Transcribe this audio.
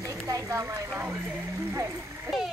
いきたいと思います。はい。